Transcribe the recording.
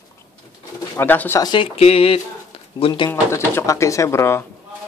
Ada susah sikit gunting kalau tercucuk kaki saya, bro.